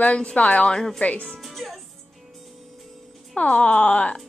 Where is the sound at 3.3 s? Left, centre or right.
Left.